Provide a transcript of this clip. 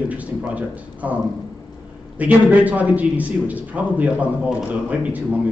Interesting project. They gave a great talk at GDC, which is probably up on the vault, although it might be too long.